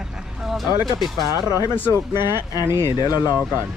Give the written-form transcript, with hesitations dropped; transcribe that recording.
อ๋อแล้วก็ปิดฝารอให้มันสุกนะฮะนี่เดี๋ยวเรารอก่อน